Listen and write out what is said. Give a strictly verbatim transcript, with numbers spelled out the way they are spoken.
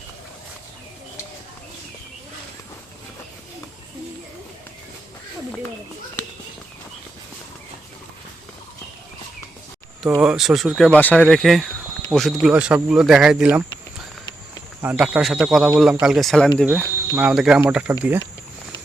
তো শ্বশুরকে বাসায় রেখে ওষুধগুলো সবগুলো দেখাই দিলাম, আর ডাক্তারের সাথে কথা বললাম, কালকে স্যালাইন দিবে, মানে আমাদের গ্রাম্য ডাক্তার দিয়ে।